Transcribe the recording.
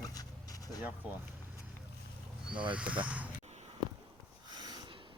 Я фон. Давай тебе.